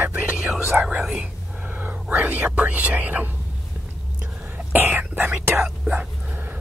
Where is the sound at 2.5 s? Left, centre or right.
Right.